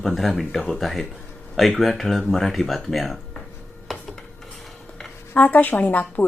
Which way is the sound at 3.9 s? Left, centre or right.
Centre.